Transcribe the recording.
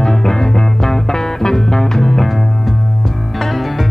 (no speech)